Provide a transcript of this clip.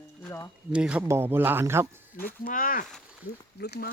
เหรอ นี่ครับบ่อโบราณครับ ลึกมาก ลึกลึกมาก